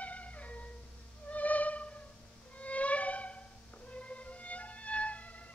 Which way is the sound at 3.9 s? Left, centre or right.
Left.